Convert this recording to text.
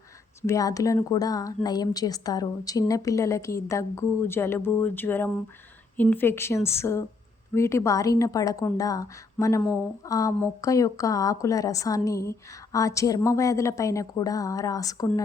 వ్యాధులను కూడా నయం చేస్తారు. చిన్నపిల్లలకి దగ్గు, జలుబు, జ్వరం, ఇన్ఫెక్షన్స్ వీటి బారిన పడకుండా మనము ఆ మొక్క యొక్క ఆకుల రసాన్ని ఆ చర్మ వ్యాధుల పైన కూడా రాసుకున్న.